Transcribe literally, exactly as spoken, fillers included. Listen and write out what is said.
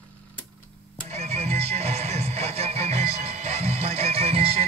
My definition is this. My definition. My definition.